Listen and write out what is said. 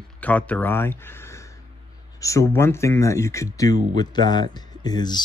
Caught their eye. So one thing that you could do with that is